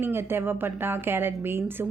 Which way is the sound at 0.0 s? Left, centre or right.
Right.